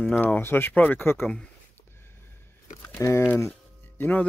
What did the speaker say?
No, so I should probably cook them. And you know,